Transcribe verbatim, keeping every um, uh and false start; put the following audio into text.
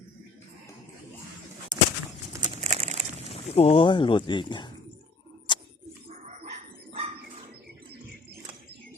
โอ้ยหลุดอีก